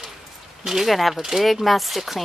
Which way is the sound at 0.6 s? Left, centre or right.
Centre.